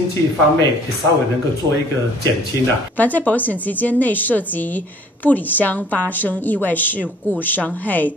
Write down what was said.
济方面也稍微能够做一个减轻的。凡在保险期间内涉及富里乡发生意外事故伤害。